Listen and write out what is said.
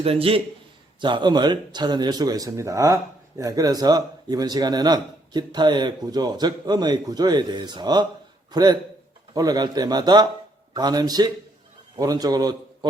든지 자, 음을 찾아낼 수가 있습니다. 예, 그래서 이번 시간에는 기타의 구조, 즉 음의 구조에 대해서 프렛 올라갈 때마다 반음씩 오른쪽으로.